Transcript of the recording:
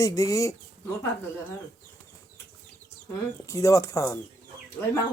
দেখি। কি দিয়ে ভাত খান?